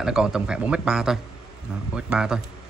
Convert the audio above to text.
Nó còn tầm khoảng 4m3 thôi. Đó, 4m3 thôi.